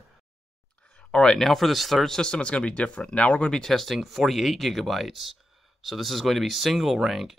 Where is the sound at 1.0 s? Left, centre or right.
Centre.